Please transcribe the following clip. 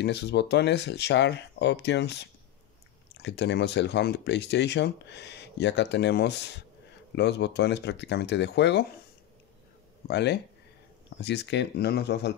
Tiene sus botones, el Share, Options, aquí tenemos el Home de PlayStation y acá tenemos los botones prácticamente de juego, ¿vale? Así es que no nos va a faltar.